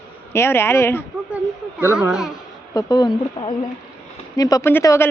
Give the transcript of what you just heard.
ಏ, ಅವ್ರು ಯಾರು ಹೇಳು? ಎಲ್ಲಮ್ಮ? ಪಪ್ಪ ಬಂದ್ಬಿಡ್ತಾ ಆಗಲೇ. ನಿಮ್ಮ ಪಪ್ಪನ ಜೊತೆ ಹೋಗಲ್ಲ.